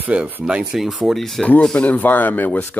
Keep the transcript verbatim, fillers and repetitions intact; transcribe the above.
fifth, nineteen forty-six. Grew up in an environment where